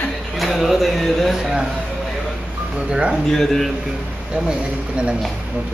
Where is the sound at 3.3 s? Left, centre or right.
Centre.